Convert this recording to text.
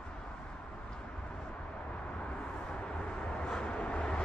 (no speech)